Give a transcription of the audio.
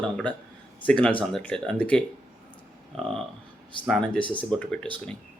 కూడా సిగ్నల్స్ అందట్లేదు. అందుకే స్నానం చేసేసి బొట్టు పెట్టేసుకుని.